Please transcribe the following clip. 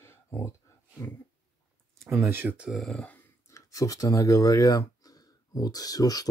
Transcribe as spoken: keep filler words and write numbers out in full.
Вот. Значит, собственно говоря, вот все, что